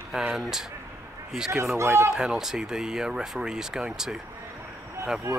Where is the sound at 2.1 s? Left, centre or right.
Centre.